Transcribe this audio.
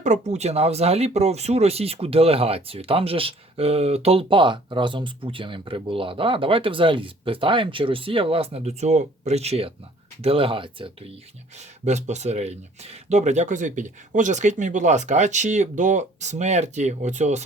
Про Путіна, а взагалі про всю російську делегацію. Там же ж толпа разом з Путіним прибула. Да? Давайте взагалі спитаємо, чи Росія, власне, до цього причетна. Делегація то їхня безпосередньо. Добре, дякую за відповідь. Отже, скажіть мені, будь ласка, а чи до смерті оцього